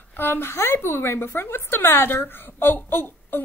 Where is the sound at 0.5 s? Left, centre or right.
Left.